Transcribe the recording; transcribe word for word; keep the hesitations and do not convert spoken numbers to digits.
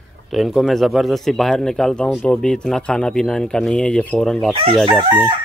तो इनको मैं ज़बरदस्ती बाहर निकालता हूँ तो भी इतना खाना पीना इनका नहीं है, ये फ़ौरन वापसी आ जाती हैं।